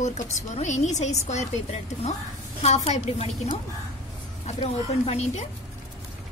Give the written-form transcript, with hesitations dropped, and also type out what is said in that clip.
4 cups வரும். Any size square paper எடுத்துக்கணும். ஹாஃபாக இப்படி மடிக்கணும். அப்புறம் ஓப்பன் பண்ணிவிட்டு.